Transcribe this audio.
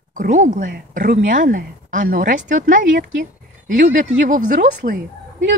Круглое, румяное, оно растет на ветке. Любят его взрослые, любят.